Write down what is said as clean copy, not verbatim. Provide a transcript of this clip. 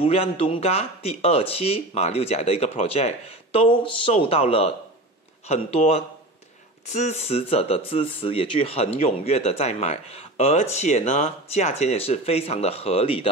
Durian Tunggal 第二期马六甲的一个 project，都受到了很多支持者的支持，也去很踊跃的在买，而且呢，价钱也是非常的合理的。